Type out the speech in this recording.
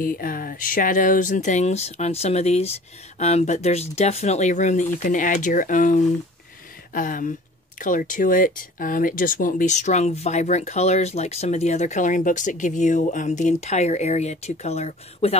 Shadows and things on some of these, but there's definitely room that you can add your own color to it. It just won't be strong, vibrant colors like some of the other coloring books that give you the entire area to color without.